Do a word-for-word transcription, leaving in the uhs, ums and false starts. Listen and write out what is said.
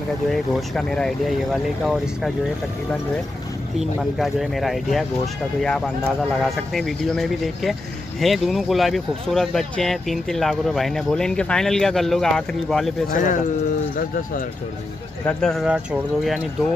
का जो है गोश्त का मेरा आइडिया ये वाले का, और इसका जो है तकरीबन जो है तीन मन का जो है मेरा आइडिया है गोश्त का। तो ये आप अंदाज़ा लगा सकते हैं वीडियो में भी देख के। हैं दोनों गुलाबी खूबसूरत बच्चे हैं। तीन तीन लाख रुपए भाई ने बोले। इनके फाइनल क्या कर लोगे आखिरी वाले पैसे? दस दस हज़ार छोड़ देंगे। दस दस हज़ार छोड़ दोगे, यानी दो।